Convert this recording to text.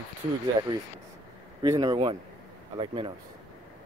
Two exact reasons. Reason number one, I like minnows.